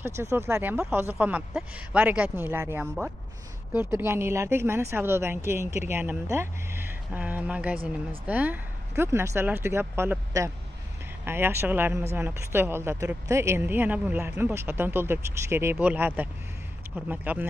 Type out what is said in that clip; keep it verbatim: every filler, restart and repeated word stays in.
Boshqacha sortlari ham bor, hozir qolmabdi. Варигатный lari ham bor. Ko'rib turganinglardek, mana savdodan keyin kirganimda magazinimizda ko'p narsalar tugab qolibdi. Yashiqlarimiz mana пустой holda turibdi. Endi yana bularni boshqatdan to'ldirib chiqish kerak bo'ladi. Hurmatli.